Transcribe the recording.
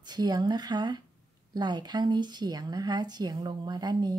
เฉียงนะคะ ไหล่ข้างนี้เฉียงนะคะเฉียงลงมาด้านนี้